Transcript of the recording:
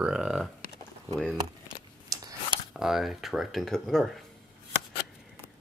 When I correct and coat my car.